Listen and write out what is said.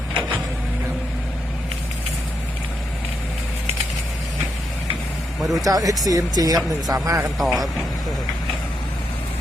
มาดูเจ้า XCMG ครับ 135 กันต่อครับ